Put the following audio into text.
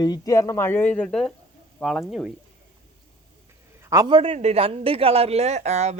Wait കാരണം മഴ പെയ്തിട്ട് വളഞ്ഞു പോയി. അവിടെ ഉണ്ട് രണ്ട് കളറില്.